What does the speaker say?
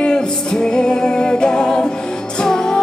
Still got.